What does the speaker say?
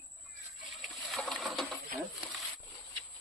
হ্যাঁ।